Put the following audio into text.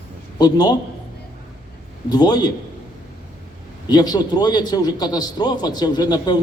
Одно? Двоє? Якщо троє, це вже катастрофа, це вже, напевно.